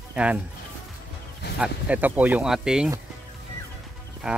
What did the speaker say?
Yan. At ito po yung ating